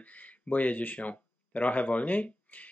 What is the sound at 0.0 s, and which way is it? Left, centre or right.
Speech, left.